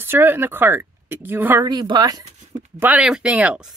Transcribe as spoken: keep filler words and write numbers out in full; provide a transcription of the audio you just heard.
Throw it in the cart. You've already bought, bought everything else.